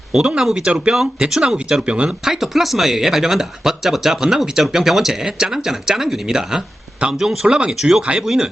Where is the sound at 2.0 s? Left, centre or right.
Centre.